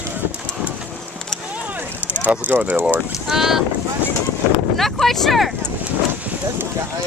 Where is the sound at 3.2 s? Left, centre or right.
Centre.